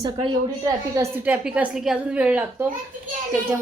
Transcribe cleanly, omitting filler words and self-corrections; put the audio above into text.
सकाळी एवढी ट्रॅफिक असते, ट्रॅफिक असली की अजून वेळ लागतो त्याच्या.